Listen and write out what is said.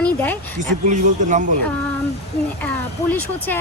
দেয়। কিছু পুলিশ বলতে নাম বলেন। পুলিশ হচ্ছে।